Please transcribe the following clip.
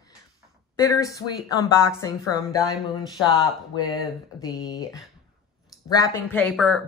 Bittersweet unboxing from DIYmoon Shop with the wrapping paper.